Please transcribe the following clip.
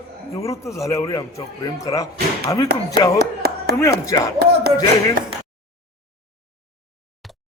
निवृत्त झाल्यावरही आमच्यावर प्रेम करा. आम्ही तुमचे आहोत, तुम्ही आमचे आहात. जय हिंद.